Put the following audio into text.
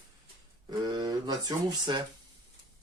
На цьому все.